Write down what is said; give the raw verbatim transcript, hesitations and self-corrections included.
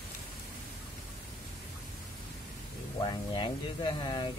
Hoàng nhạn với cái.